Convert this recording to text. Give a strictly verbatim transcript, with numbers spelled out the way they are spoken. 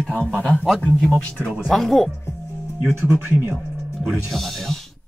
다운받아 아, 끊김없이 들어보세요. 광고! 유튜브 프리미엄 무료 체험하세요.